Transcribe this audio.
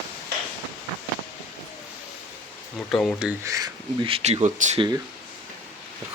মোটামুটি বৃষ্টি হচ্ছে।